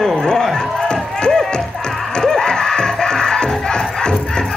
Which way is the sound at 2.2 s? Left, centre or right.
Centre.